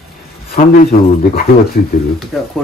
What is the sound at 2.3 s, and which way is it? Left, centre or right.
Speech, centre.